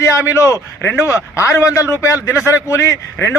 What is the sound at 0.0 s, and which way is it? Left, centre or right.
Speech, left.